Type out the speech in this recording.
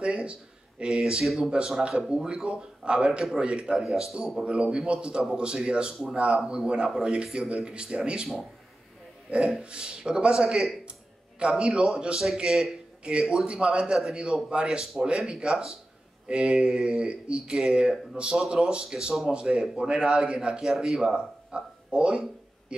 Siendo un personaje público, a ver qué proyectarías tú, porque lo mismo tú tampoco serías una muy buena proyección del cristianismo, ¿eh? Lo que pasa que Camilo, yo sé que últimamente ha tenido varias polémicas y que nosotros, que somos de poner a alguien aquí arriba hoy y